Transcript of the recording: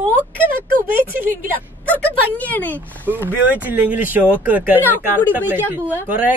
Shock വെക്ക ഉപയോഗിച്ചില്ലെങ്കിൽ അത്രക്ക് ഭംഗിയാണ്. ഉപയോഗിച്ചില്ലെങ്കിൽ ഷോക്ക് വെക്കാൻ പിന്നെ ഒക്കെ കൂടി ഉപയോഗിക്കാൻ പോവാ. കൊറേ.